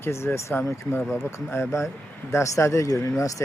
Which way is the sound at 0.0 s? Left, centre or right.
Left.